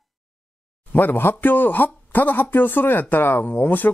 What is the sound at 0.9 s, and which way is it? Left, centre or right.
Speech, left.